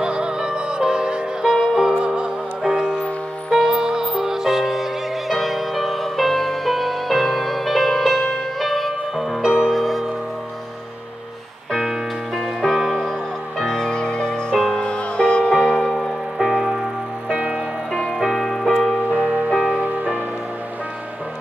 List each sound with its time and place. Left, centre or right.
0.0 s music: centre
9.4 s music: centre
9.7 s music: centre
11.7 s music: centre
13.6 s music: centre
15.6 s music: centre
17.3 s music: centre
18.1 s music: centre
19.1 s music: centre
19.8 s music: right